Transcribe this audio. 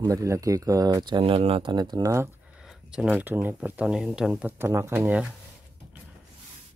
Kembali lagi ke channel Natani Ternak, channel dunia pertanian dan peternakan ya.